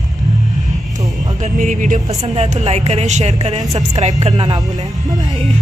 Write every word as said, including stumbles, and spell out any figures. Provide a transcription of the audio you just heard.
तो अगर मेरी वीडियो पसंद आए तो लाइक करें, शेयर करें, सब्सक्राइब करना ना भूलें। Bye bye.